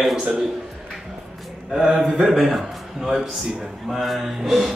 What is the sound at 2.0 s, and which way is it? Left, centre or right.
A man's voice, centre.